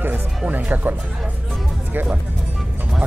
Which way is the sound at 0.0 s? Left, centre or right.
Right.